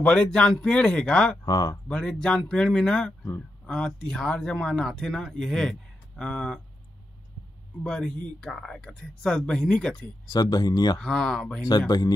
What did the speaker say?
बड़े जान पेड़ हे गा। हाँ। बड़े जान पेड़ में ना, तिहार जब मनाथे ना, ये बरही का कथे, सतबहिनी कथे। सतबहिनिया। हाँ, बहिनिया। सतबहिनिया।